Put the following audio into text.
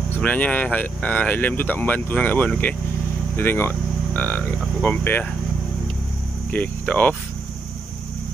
Sebenarnya headlamp tu tak membantu sangat pun. Okey, kita tengok, aku compare lah. Okey, kita off.